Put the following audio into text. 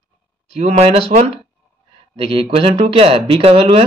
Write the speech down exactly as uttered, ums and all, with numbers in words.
Q minus one. देखिए equation two क्या है, बी का वैल्यू है।